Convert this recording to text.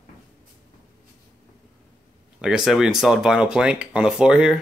Like I said, we installed vinyl plank on the floor here.